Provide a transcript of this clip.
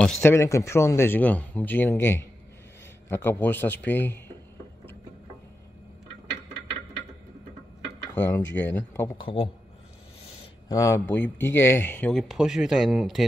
스테빌링크는 필요한데 지금 움직이는 게 아까 보셨다시피 거의 안 움직여. 얘는 퍽퍽하고, 뭐 이게 여기 포시가 돼.